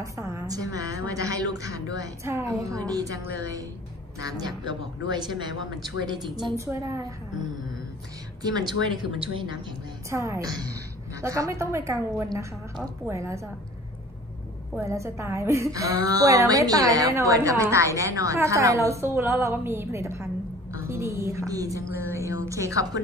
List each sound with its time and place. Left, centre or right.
0.0 s a woman's voice: centre
6.3 s a woman's voice: centre
8.4 s a woman's voice: centre
14.8 s a woman's voice: centre